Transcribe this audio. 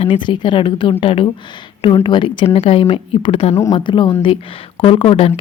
అని శ్రీకర్ అడుగుతూ ఉంటాడు. Don't worry, చిన్న గాయమే, ఇప్పుడు తను మత్తులో ఉంది, కోలుకోవడానికి.